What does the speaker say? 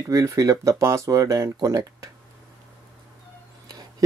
It will fill up the password and connect.